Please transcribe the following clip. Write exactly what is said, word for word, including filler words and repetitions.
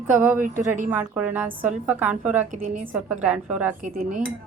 ಕಬಾಬ್ ಹಿಟ್ಟು ರೆಡಿ ಮಾಡ್ಕೊಳ್ಳೋಣ. ಸ್ವಲ್ಪ ಕಾರ್ನ್ಫ್ಲೋರ್ ಹಾಕಿದ್ದೀನಿ, ಸ್ವಲ್ಪ ಗ್ರ್ಯಾಂಡ್ ಫ್ಲೋರ್ ಹಾಕಿದ್ದೀನಿ.